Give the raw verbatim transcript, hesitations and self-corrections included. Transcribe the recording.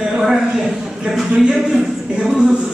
Оренди для підприємців і не було.